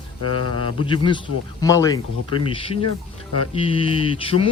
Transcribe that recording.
Будівництво маленького приміщення. І чому?